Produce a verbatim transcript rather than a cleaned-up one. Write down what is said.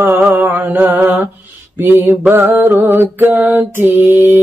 ببركة.